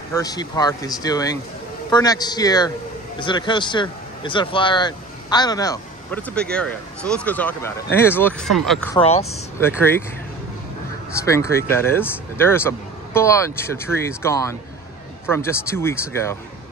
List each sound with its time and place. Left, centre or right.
0.1 s speech: centre
8.9 s speech: centre
9.6 s speech: centre
11.1 s speech: centre